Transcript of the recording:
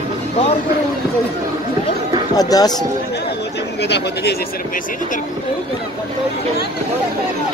داسې. دا خو د دې سره پیسې نه درکړو.